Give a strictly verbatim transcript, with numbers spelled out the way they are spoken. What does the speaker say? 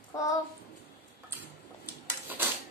हो.